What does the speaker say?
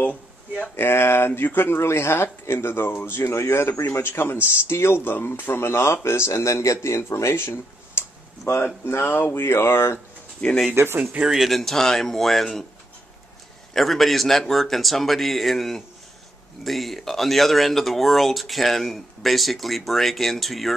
Yep. And you couldn't really hack into those. You know, you had to pretty much come and steal them from an office and then get the information. But now we are in a different period in time when everybody is networked and somebody on the other end of the world can basically break into your